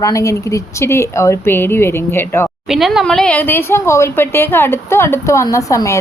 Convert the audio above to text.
ആണെങ്കിൽ എനിക്കൊരു ഇച്ചിരി ഒരു പേടി വരും കേട്ടോ. പിന്നെ നമ്മൾ ഏകദേശം കോവിൽപ്പെട്ടിയൊക്കെ അടുത്ത് അടുത്ത് വന്ന സമയത്ത്.